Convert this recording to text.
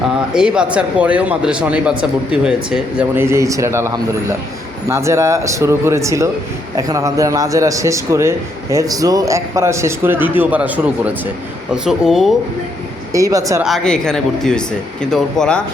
এই বাচ্চার পরেও মাদ্রাসা অনেক বাচ্চা ভর্তি হয়েছে, যেমন এই যে এই ছেলেটা আলহামদুলিল্লাহ নাজেরা শুরু করেছিল, এখন আলহামদুলিল্লাহ নাজেরা শেষ করে হেফজো এক পাড়া শেষ করে দ্বিতীয় পাড়া শুরু করেছে। অথচ ও এই বাচ্চার আগে এখানে ভর্তি হয়েছে, কিন্তু ওর পড়া।